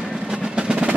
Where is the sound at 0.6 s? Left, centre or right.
Right.